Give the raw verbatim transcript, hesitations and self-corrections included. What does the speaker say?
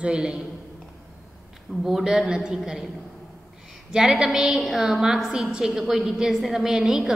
જોઈ લઈએ, બોર્ડર નથી કરેલું. જ્યારે તમે માર્કશીટ છે કે કોઈ ડિટેલ્સને તમે નહીં કરો.